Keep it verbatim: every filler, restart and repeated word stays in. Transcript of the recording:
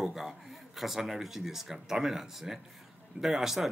が重なる日ですからダメなんですね。だから明日は。